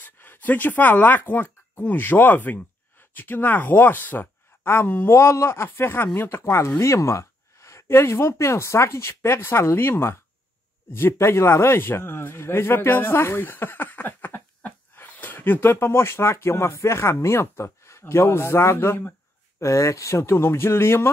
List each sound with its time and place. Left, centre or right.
0.0 s speech: left
6.8 s a man's voice: left
19.6 s speech: left